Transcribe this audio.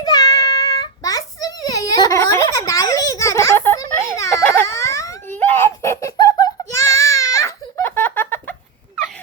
맞습니다. 얘 머리가 난리가 났습니다. 이거 야!